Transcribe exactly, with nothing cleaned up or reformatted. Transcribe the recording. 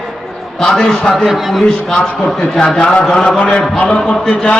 তাদের সাথে পুলিশ কাজ করতে চায়, যারা জনগণের ভালো করতে চায়।